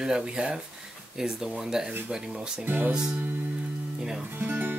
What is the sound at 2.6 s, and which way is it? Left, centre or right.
Speech, right.